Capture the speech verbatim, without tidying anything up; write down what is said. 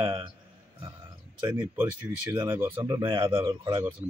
चाहिँ नि परिस्थिति सिर्जना गर्छन् र नयाँ आधारहरू खडा गर्छन्।